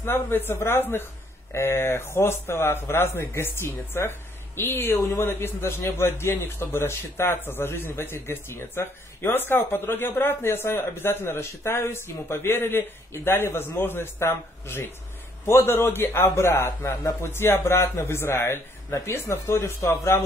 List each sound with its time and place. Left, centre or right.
0.0 s a man's voice: left